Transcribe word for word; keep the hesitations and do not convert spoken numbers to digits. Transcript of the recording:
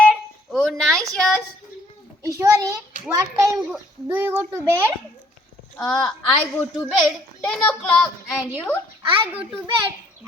Oh, nice, Yash. Ishwari, what time go- do you go to bed? Uh, I go to bed ten o'clock. And you? I go to bed.